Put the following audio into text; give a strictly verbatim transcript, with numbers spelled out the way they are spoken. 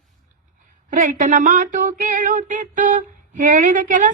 ರೈತನ ಮಾತು ಕೇಳುತ್ತಿತ್ತು, ಹೇಳಿದ ಕೆಲಸ.